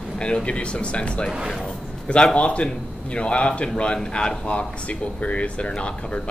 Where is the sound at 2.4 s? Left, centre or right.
Left.